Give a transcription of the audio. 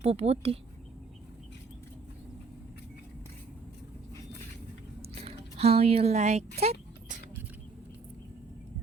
Puputi. How you like that?